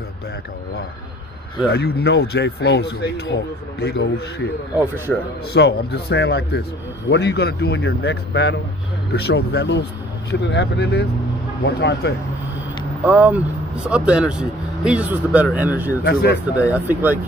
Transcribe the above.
Back a lot. Yeah. Now you know Jay Flow is gonna talk big old shit. Oh, for sure. So I'm just saying like this. What are you gonna do in your next battle to show that that little shit that happened in this one time thing? Just up the energy. He just was the better energy of the two of us today. I think like.